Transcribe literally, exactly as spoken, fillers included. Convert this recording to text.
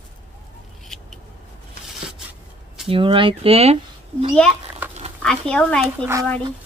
You all right there? Yep. I feel amazing already.